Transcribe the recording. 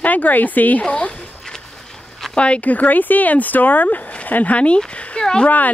And Gracie. Like Gracie and Storm and Honey run.